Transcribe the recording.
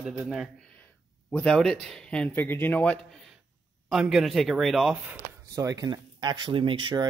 It in there without it, and figured, you know what, I'm gonna take it right off so I can actually make sure.